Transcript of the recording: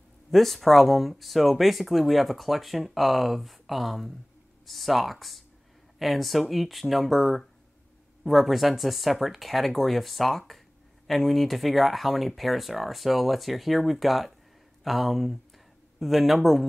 This problem, so basically we have a collection of socks, and so each number represents a separate category of sock, and we need to figure out how many pairs there are. So let's see here we've got the number